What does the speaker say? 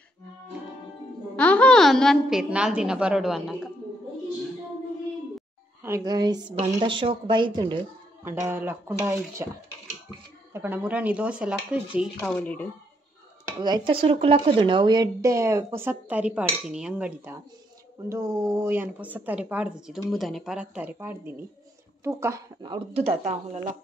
ಹಾಂ ಹಾಂ ಅನ್ಪೇರು 4 ದಿನ ಬರೋಡು ಅನ್ನಾಗ. ಗೈಸ್ ಬಂದ ಶೋಕ್ ಬೈದುಂಡು ಅಂಡ ಲಕ್ಕುಂಡ ಇಜ್ಜ ತಪಣ ಮುರಣಿ ದೋಸೆ ಲಕ್ಕಜ್ಜಿ ಕಾವಲಿಡು ಐತ ಸುರುಕು ಲಕ್ಕದುಂಡು ಅವು ಎಡ್ಡೆ ಪೊಸತ್ತರಿ ಪಾಡ್ತೀನಿ ಅಂಗಡಿದ ಒಂದು ಏನು ಪೊಸತ್ತರಿ ಪಾಡ್ದಿಜ್ಜಿ ದುಂಬುದಾನೆ ಪರತ್ತರಿ ಪಾಡ್ದಿನಿ ತೂಕ ಉರ್ದುದ ತಾಹುಲ.